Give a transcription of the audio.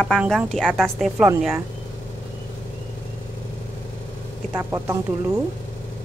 Panggang di atas teflon ya. Kita potong dulu.